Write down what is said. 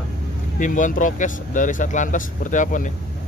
Himbauan prokes dari Satlantas seperti apa nih?